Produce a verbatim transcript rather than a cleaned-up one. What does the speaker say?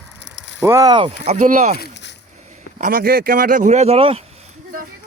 Wow Abdullah, আমাকে ক্যামেরাটা ঘুরে ধরো।